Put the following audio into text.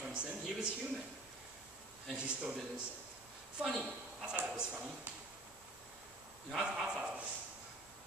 From sin. He was human. And he still didn't sin. Funny. I thought that was funny. You know, I thought it was.